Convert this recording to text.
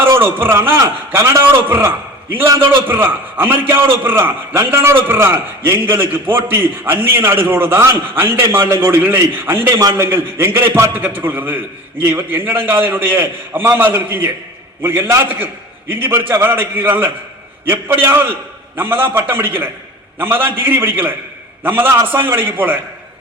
யாரோட ஒப்பிடுறான்னா கனடாவோட ஒப்பிடுறான், இங்கிலாந்தோட ஒப்பிடுறான், அமெரிக்காவோட ஒப்பிடுறான், லண்டனோட ஒப்பிடுறான். எங்களுக்கு போட்டி அந்நிய நாடுகளோடு தான், அண்டை மாநிலங்களோடு இல்லை. அண்டை மாநிலங்கள் எங்களை பார்த்து கற்றுக்கொள்கிறது. இங்கே என்னடங்காத என்னுடைய அம்மாமார்கள் இருக்கீங்க, உங்களுக்கு எல்லாத்துக்கும் இந்தி படிச்சா வேலை கிடைக்குங்கிறான்ல. எப்படியாவது நம்ம தான் பட்டம் படிக்கல, நம்ம தான் டிகிரி படிக்கல, நம்ம தான் அரசாங்க வேலைக்கு போல.